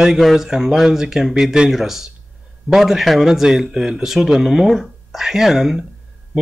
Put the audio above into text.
Tigers and lions can be dangerous. بعض الحيوانات زي الأسود والنمور أحيانا.